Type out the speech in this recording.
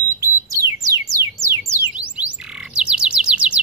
(no speech)